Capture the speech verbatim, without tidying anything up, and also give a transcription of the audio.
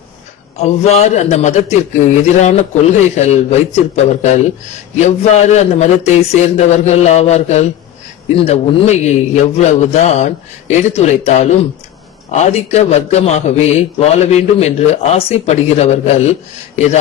அவ்வாறு அந்த மதத்திற்கு எதிரான கொள்கைகள் வைத்திருப்பவர்கள் எவ்வாறு அந்த மதத்தை சேர்ந்தவர்கள் ஆவார்கள்? இந்த உண்மையை எவ்வளவுதான் எடுத்துரைத்தாலும் ஆதிக்க வர்க்கமாகவே வாழ வேண்டும் என்று ஆசைப்படுகிறவர்கள்.